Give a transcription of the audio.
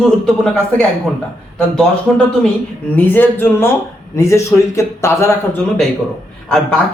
গুরুত্বপূর্ণ কাজ থাকে 1 ঘন্টা। তাহলে 10 ঘন্টা তুমি নিজের জন্য, নিজের শরীরকে তাজা রাখার জন্য ব্যয় করো, আর বাকি।